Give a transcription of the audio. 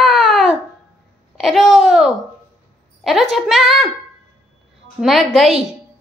Arrow arrow छत में आ, मैं गई।